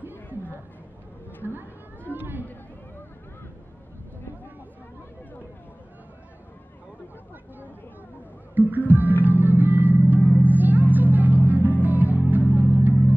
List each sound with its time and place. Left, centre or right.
1.4 s a sound: right
2.1 s chatter: right
8.5 s music: right